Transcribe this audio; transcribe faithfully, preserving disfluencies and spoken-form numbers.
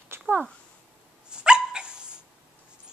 Tipo.